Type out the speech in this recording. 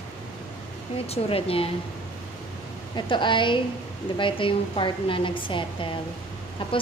Yung itsura niya. Ito ay, di ba ito yung part na nagsettle. Tapos,